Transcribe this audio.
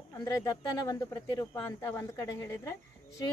ಅಂದರೆ ದತ್ತನ ಒಂದು ಪ್ರತಿರೂಪ ಅಂತ ಒಂದು ಕಡೆ ಹೇಳಿದರೆ, ಶ್ರೀ.